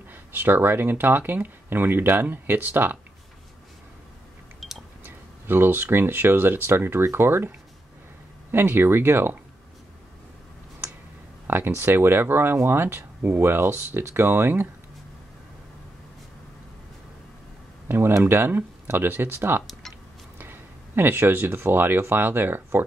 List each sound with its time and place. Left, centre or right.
0.1 s speech: right
4.6 s a sound: centre
5.0 s speech: right
11.4 s speech: right
17.8 s speech: right
19.6 s a sound: centre
20.3 s speech: right